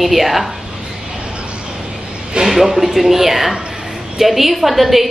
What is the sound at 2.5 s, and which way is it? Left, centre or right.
A woman's voice, centre.